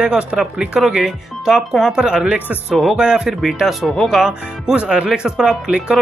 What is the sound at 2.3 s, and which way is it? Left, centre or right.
Speech, right.